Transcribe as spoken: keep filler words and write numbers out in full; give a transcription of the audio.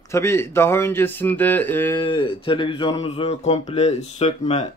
Tabi daha öncesinde e, televizyonumuzu komple sökme.